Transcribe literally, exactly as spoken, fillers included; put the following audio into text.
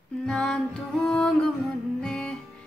நான் தூங்கும் முன்னே.